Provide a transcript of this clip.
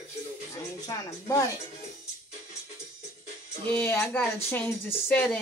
I ain't trying to burn it. Yeah, I gotta change the setting.